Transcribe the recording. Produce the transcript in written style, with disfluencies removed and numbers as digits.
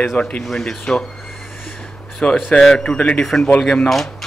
Or T20s. So it's a totally different ball game now.